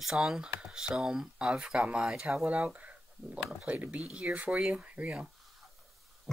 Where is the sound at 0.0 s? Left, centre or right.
Centre.